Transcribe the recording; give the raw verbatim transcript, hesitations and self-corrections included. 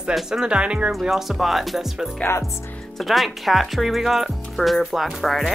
This in the dining room, we also bought this for the cats. It's a giant cat tree we got for Black Friday.